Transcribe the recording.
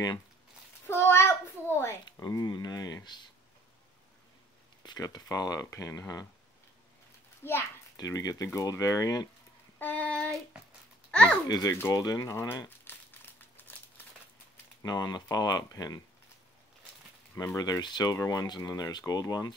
Game? Fallout 4. Ooh, nice. It's got the Fallout pin, huh? Yeah. Did we get the gold variant? Oh! Is it golden on it? No, on the Fallout pin. Remember, there's silver ones and then there's gold ones?